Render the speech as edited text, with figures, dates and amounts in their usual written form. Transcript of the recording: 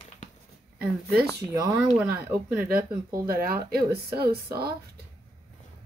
And this yarn, when I opened it up and pulled that out, it was so soft.